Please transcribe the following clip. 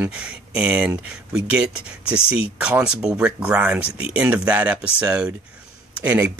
And we get to see Constable Rick Grimes at the end of that episode in a